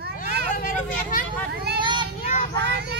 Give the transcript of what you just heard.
Boleh.